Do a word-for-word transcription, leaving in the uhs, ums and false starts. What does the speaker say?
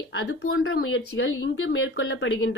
அதுபோன்ற முயற்சிகள் இங்கு மேற்கொள்ளப்படுகின்றன.